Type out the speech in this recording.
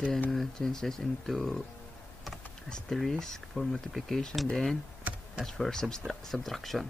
Then we'll change this into asterisk for multiplication, then as for subtraction.